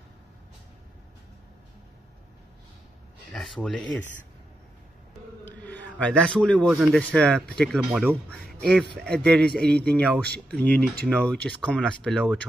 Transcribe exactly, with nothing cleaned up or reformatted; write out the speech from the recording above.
That's all it is. All right, that's all it was on this uh, particular model. If there is anything else you need to know, just comment us below.